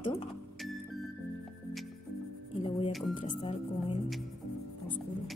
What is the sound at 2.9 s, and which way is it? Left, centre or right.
Speech, centre.